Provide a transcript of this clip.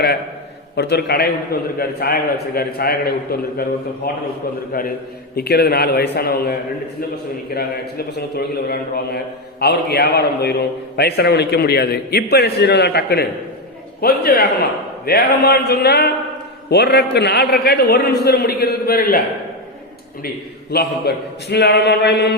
ஒருத்தர் கடையை விட்டு வந்திருக்காரு, சாய கடை வச்சிருக்காரு, சாய கடை விட்டு வந்திருக்காரு. ஒருத்தர் ஹோட்டல் விட்டு வந்திருக்காரு. நிற்கிறது 4 வயசானவங்க, 2 சின்ன பசங்க நிற்கிறாங்க. சின்ன பசங்க தொழுகையில் விளையாண்டுருவாங்க, அவருக்கு வியாபாரம் போயிடும். வயசானவங்க நிற்க முடியாது. இப்போ என்ன செஞ்சிருந்தா டக்குன்னு கொஞ்சம் வேகமா, வேகமான்னு சொன்னா ஒரு ரக்கு 4 ரக்காயத்தை ஒரு நிமிஷத்துல முடிக்கிறதுக்கு பேர் இல்லை. அப்படி அல்லாஹ் அக்பர், பிஸ்மில்லாஹிர் ரஹ்மானிர் ரஹீம்.